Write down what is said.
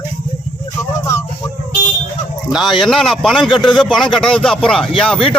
நான் பணம் கட்டுறது பணம் கட்டுறது அப்புறம் என் வீட்டை.